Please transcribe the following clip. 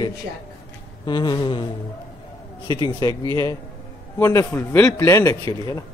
Sitting shack भी है। Wonderful, well planned actually, है ना।